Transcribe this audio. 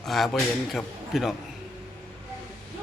หาบ่เห็นครับพี่น้อง